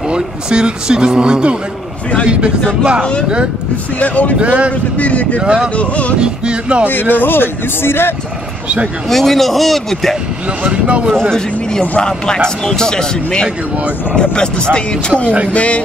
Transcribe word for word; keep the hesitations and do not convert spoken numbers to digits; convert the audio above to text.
Boy, you see, see, this what we do, nigga. See how you niggas alive, yeah? You see that? Only yeah. Vision Media get that in the hood. East Vietnam, in the hood. You see that? Shake it, we, we in the hood with that. You already know what it is. Vision Media, Rob Black Smoke Session, man. Shake it, boy. You best to stay in tune, man.